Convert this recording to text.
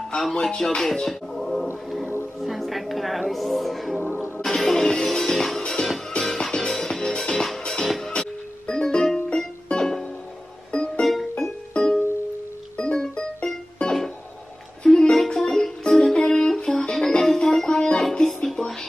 I'm with your bitch. Sounds like gross. From the nightclub to the bedroom floor, I never felt quite like this before.